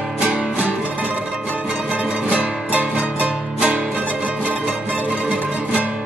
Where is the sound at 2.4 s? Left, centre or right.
Right.